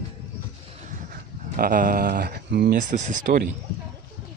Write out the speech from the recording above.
Место с историей.